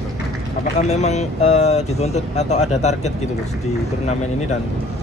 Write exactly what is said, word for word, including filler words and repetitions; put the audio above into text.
Apakah memang uh, dituntut atau ada target gitu, Coach, di turnamen ini dan